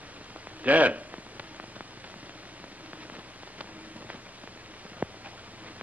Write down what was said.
Dead.